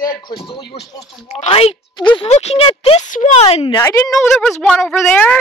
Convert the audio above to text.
Crystal, you were supposed to walk. I was looking at this one. I didn't know there was one over there.